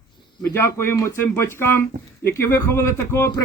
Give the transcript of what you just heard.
Ми дякуємо цим батькам, які виховали такого.